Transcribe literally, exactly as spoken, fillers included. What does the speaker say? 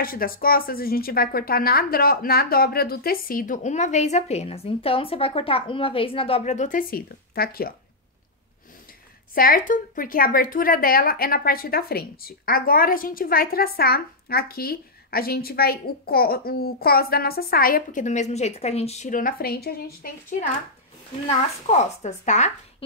Parte das costas, a gente vai cortar na, na dobra do tecido uma vez apenas. Então, você vai cortar uma vez na dobra do tecido, tá aqui, ó. Certo? Porque a abertura dela é na parte da frente. Agora, a gente vai traçar aqui, a gente vai o, co, o cos da nossa saia, porque do mesmo jeito que a gente tirou na frente, a gente tem que tirar nas costas, tá?